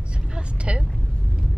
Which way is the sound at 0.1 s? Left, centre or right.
Right.